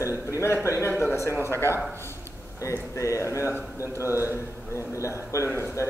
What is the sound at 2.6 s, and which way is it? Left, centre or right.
A man's voice, left.